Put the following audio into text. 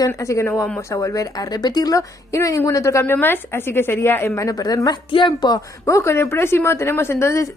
Así que no vamos a volver a repetirlo y no hay ningún otro cambio más, así que sería en vano perder más tiempo. Vamos con el próximo. Tenemos entonces